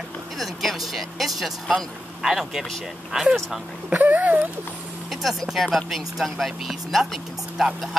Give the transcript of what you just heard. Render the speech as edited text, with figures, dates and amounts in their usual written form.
It doesn't give a shit. It's just hungry. I don't give a shit. I'm just hungry. It doesn't care about being stung by bees. Nothing can stop the